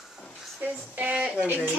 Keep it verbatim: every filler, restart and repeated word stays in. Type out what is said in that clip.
Dus uh, ik.